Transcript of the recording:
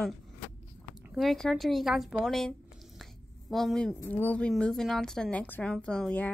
Great character you guys voted. Well, we will be moving on to the next round, so yeah.